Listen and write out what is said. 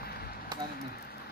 Gani ni.